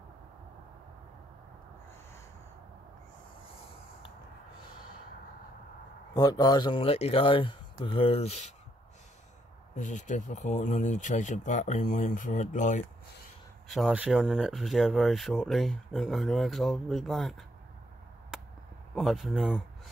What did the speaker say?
Right guys, I'm going to let you go because this is difficult and I need to change the battery and waiting for a red light. So I'll see you on the next video very shortly. Don't go anywhere because I'll be back. Bye for now.